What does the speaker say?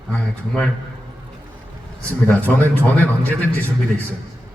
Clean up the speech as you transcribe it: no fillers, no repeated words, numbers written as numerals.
아, 정말 좋습니다. 저는 언제든지 준비돼 있어요.